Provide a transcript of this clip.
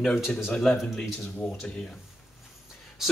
Noted there's 11 litres of water here.